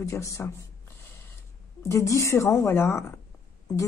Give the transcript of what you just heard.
Dire ça? Des différends, voilà. Des